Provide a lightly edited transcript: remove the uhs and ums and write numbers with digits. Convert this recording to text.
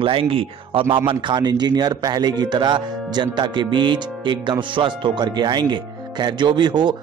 लाएंगी और मामन खान इंजीनियर पहले की तरह जनता के बीच एकदम स्वस्थ होकर के आएंगे। खैर जो भी हो,